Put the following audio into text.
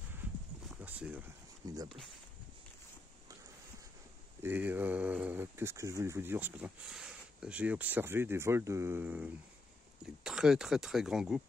Donc là, c'est minable. Et qu'est-ce que je voulais vous dire ce matin? J'ai observé des vols de des très très très grands groupes.